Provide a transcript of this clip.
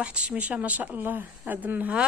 واحد الشميشه ما شاء الله هذا النهار.